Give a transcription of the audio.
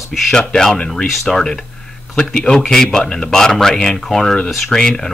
Be shut down and restarted. Click the OK button in the bottom right hand corner of the screen in